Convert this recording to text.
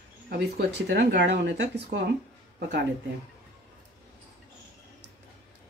अब इसको अच्छी तरह गाढ़ा होने तक इसको हम पका लेते हैं।